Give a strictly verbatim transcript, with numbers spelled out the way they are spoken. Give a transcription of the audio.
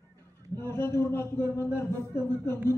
Мына ошентип, урматтуу көрөрмандар, көптөн күткөн күн.